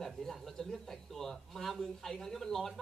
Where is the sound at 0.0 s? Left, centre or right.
Centre.